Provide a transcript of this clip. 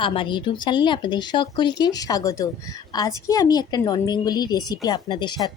আমার ইউটিউব চ্যানেলে আপনাদের সকলকে স্বাগত। আজকে আমি একটা নন বেঙ্গলি রেসিপি আপনাদের সাথে।